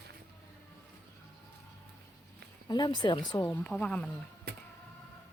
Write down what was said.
มันเริ่มเสื่อมโทรมเพราะว่ามัน